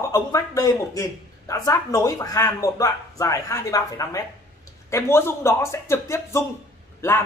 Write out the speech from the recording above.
Ống vách D1000 đã giáp nối và hàn một đoạn dài 23,5 m. Cái búa rung đó sẽ trực tiếp rung làm.